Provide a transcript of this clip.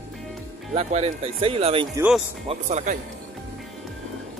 La 46 y la 22. Voy a cruzar la calle.